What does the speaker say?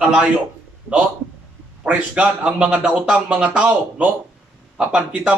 Kalayo, no? Praise God, ang mga daotang mga tao, no? Apan kita.